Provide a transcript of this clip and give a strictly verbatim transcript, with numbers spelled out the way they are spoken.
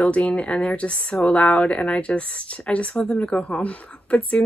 Building, and they're just so loud, and I just I just want them to go home. But soon.